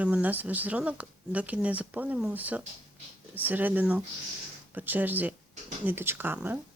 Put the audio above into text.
Наш візерунок, доки не заповнимо всю середину по черзі ниточками.